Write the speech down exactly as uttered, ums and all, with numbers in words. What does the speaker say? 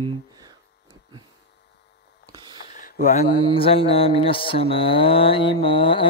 وأنزلنا من السماء ماء.